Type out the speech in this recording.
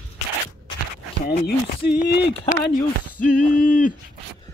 Can you see? Can you see?